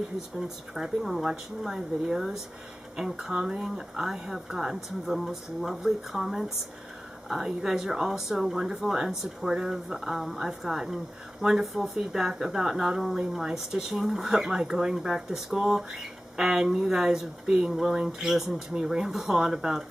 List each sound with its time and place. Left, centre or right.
0.4 s speech: centre